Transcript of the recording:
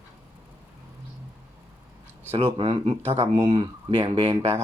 สรุปเท่ากับมุมเบี่ยงเบนแปร